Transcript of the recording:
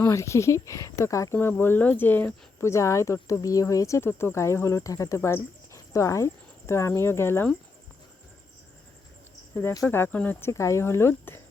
আর কি। তো কাকিমা বলল যে পূজা আয়, তোর তো বিয়ে হয়েছে, তোর তো গায়ে হলুদ ঠেকাতে পারবি, তো আয়। তো আমিও গেলাম। তো দেখো এখন হচ্ছে গায়ে হলুদ।